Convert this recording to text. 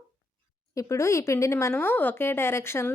ఇప్పుడు ఈ పిండిని మనం ఒకే డైరెక్షన్లో.